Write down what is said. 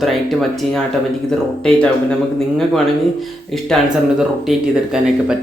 Item വെച്ച് കഴിഞ്ഞാൽ automatic ഇത് റൊട്ടേറ്റ് ആകും. പിന്നെ നമുക്ക് നിങ്ങൾക്ക് വേണമെങ്കിൽ ഇഷ്ടാനുസരണം ഇത് റൊട്ടേറ്റ് ചെയ്തെടുക്കാനൊക്കെ പറ്റും.